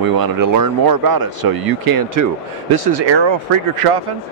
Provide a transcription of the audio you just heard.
We wanted to learn more about it, so you can too. This is Aero Friedrichshafen.